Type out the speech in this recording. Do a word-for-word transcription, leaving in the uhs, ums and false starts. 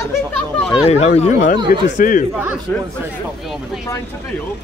Hey, how are you, man? Good to see you. We're trying to deal.